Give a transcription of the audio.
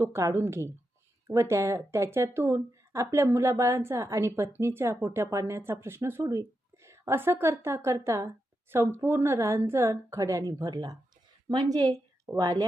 तो काढून घेई व त्याच्यातून आपल्या मुलाबाळांचा आणि पत्नीच्या पोटापाण्याचा प्रश्न सोडवी. असं करता करता संपूर्ण रांजण खड्याने भरला. म्हणजे वाल्या.